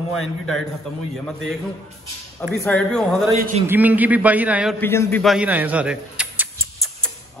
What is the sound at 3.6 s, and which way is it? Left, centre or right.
A man's voice, centre.